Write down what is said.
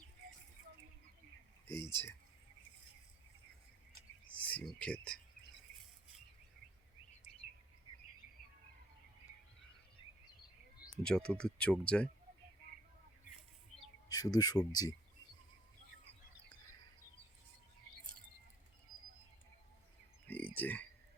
এই যে সিম ক্ষেত। যতদূর চোখ যায় শুধু সবজি। এই যে।